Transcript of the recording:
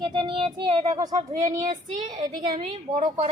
কেটে নিয়েছি, এই দেখো সব ধুয়ে নিয়ে এসেছি। এদিকে আমি বড় কড়াই।